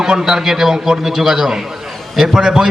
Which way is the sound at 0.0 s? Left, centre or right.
Centre.